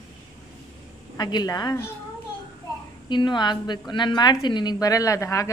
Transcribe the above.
ಆಗಿಲ್ಲ, ಇನ್ನೂ ಆಗಬೇಕು. ನಾನು ಮಾಡ್ತೀನಿ, ನಿನಗೆ ಬರಲ್ಲ ಅದು. ಹಾಗೆ.